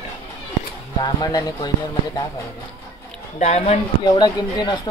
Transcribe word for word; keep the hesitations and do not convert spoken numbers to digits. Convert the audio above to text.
Diamond आणि कोहिनूरमध्ये काय फरक आहे? डायमंड एवढा किमती नसतो.